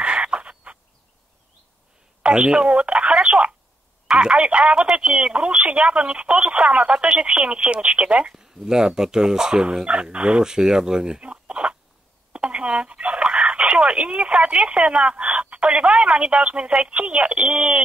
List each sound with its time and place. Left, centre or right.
0.0 s a sound: right
2.2 s speech: right
12.3 s telephone dialing: right
15.0 s speech: right